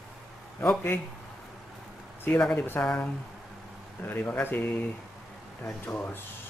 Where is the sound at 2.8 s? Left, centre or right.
Left.